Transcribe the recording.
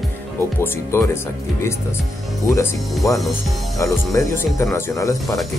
opositores, activistas, curas y cubanos a los medios internacionales para que